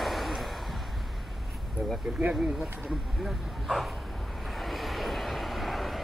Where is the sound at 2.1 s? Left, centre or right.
Right.